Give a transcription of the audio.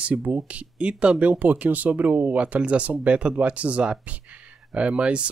Facebook e também um pouquinho sobre a atualização beta do WhatsApp. Mas